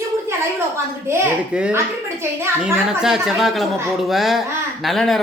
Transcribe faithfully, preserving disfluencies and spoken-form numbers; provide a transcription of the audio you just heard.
கொடுத்தியா லைவ்ல உட்காந்துக்கிட்டு? எதுக்கு? Agreement chain. நீ நினைச்சா செவ்வாய்க்கிழமை போடுவ, நல்ல நேரம்.